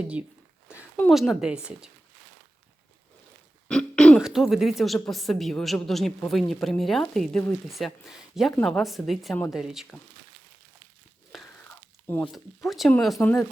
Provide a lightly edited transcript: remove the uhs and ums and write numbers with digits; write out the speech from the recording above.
Рядів. Ну, можна 10. Хто ви дивіться вже по собі, ви вже повинні приміряти і дивитися, як на вас сидить ця моделечка. От. Потім ми основне.